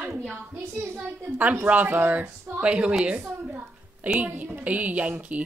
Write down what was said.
This is like the I'm Bravo. Wait, who are you? Are you Yankee?